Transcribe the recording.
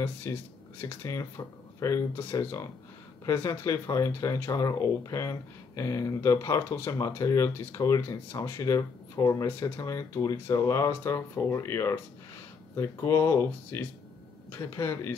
2016 field season. Presently, 5 trenches are open and part of the material discovered in Samshide former settlement during the last 4 years. The goal of this paper is